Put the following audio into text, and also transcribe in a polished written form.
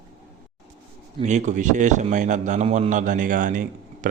నీకు విశేషమైన ధనమున్నదని గాని,